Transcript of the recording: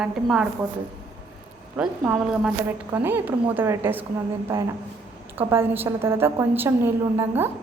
అంటే మాడిపోతుంది. ఇప్పుడు మామూలుగా మంట పెట్టుకొని ఇప్పుడు మూత పెట్టేసుకుందాం దీనిపైన. ఒక 10 నిమిషాల తర్వాత కొంచెం నీళ్ళు ఉండంగా.